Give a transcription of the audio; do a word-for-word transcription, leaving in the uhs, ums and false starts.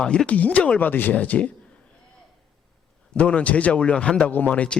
이렇게 인정을 받으셔야지. 너는 제자 훈련 한다고만 했지.